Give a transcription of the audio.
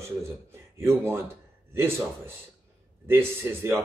Socialism. You want this office. This is the